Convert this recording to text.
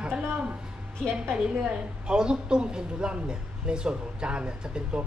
ก็เริ่มเพี้ยนไปเรื่อย เพราะลูกตุ้ม pendulum เนี่ยในส่วนของจานเนี่ยจะเป็นตัว